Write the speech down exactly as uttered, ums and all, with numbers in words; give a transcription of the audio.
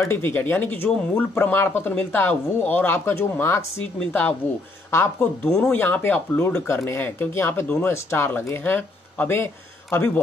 Certificate यानी कि जो मूल प्रमाण पत्र मिलता है वो और आपका जो मार्कशीट मिलता है वो, आपको दोनों यहाँ पे अपलोड करने हैं, क्योंकि यहाँ पे दोनों स्टार लगे हैं। अबे अभी।